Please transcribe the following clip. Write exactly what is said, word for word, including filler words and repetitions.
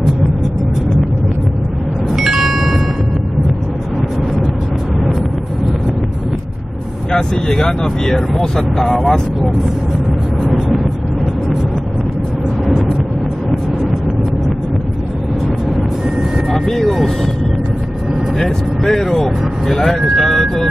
Casi llegando a Villahermosa, Tabasco. Amigos, espero que les haya gustado todo.